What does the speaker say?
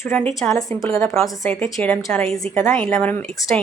చూడండి, చాలా సింపుల్ కదా ప్రాసెస్ అయితే, చేయడం చాలా ఈజీ కదా. ఇలా మనం ఎక్స్ట్రా.